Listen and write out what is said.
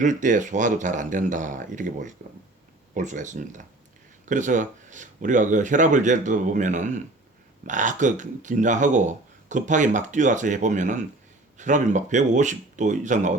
이럴 때 소화도 잘 안 된다 이렇게 볼 수가 있습니다. 그래서 우리가 그 혈압을 잴 때 보면은 막 그 긴장하고 급하게 막 뛰어가서 해보면은 혈압이 막 150도 이상 나오.